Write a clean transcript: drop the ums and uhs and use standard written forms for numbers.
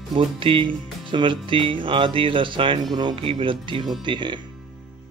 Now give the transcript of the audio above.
बुद्धि, स्मृति आदि रसायन गुणों की वृद्धि होती है।